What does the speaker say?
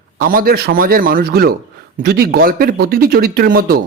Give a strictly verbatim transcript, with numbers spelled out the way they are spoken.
আমাদের সমাজের মানুষগুলো যদি গল্পের প্রতিটি চরিত্রের মতো।